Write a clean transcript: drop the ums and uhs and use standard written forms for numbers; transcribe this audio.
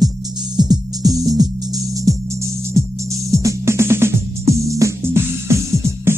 (no speech)